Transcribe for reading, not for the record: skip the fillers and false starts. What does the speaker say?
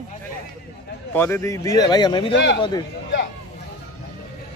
पौधे दिए भाई, हमें भी दोगे पौधे?